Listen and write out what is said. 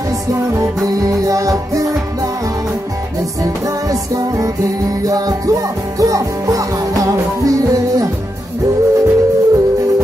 It's gonna be a good night. Yes, tonight's gonna be a come on, come on, come on. I got a feeling.